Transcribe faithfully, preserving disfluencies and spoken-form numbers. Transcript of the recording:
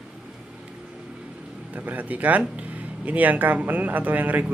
Kita perhatikan, ini yang common atau yang reguler.